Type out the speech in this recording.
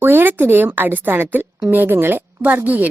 ഉയരത്തിന്റെയും അടിസ്ഥാനത്തിൽ മേഘങ്ങളെ വർഗീകരിക്കുന്നു.